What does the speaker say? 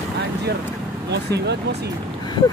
Anjir, mosi banget mosi.